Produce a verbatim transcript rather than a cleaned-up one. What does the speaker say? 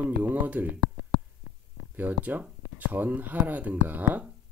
용어들 배웠죠? 전하라든가.